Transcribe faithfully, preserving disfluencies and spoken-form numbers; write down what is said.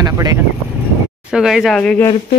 आना पड़ेगा। So guys आ गए घर पे।